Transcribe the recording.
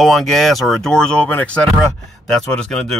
On gas or a door's open, etc. That's what it's going to do.